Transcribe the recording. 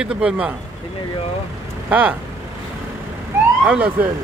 Pues, ma. Sí me vio. Ah. Habla serio.